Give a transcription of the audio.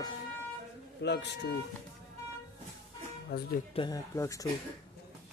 Plugs 2। आज देखते हैं प्लग्स 2।